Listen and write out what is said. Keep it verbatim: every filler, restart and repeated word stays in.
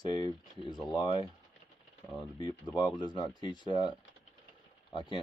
Saved is a lie. Uh, the, the Bible does not teach that. I can't.